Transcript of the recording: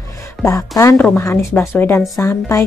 Bahkan rumah Anies Baswedan sampai